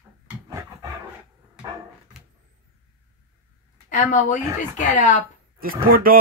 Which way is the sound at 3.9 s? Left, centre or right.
Left.